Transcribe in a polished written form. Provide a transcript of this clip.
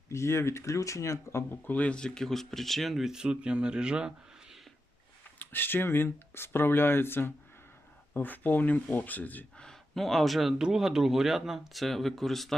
є відключення або коли з якихось причин відсутня мережа, з чим він справляється в повному обсязі. Ну, а вже друга, другорядна — це використання.